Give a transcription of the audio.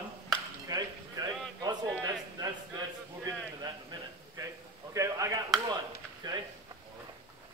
Okay, okay. Hustle, that's, we'll get into that in a minute, okay? Okay, I got run, okay?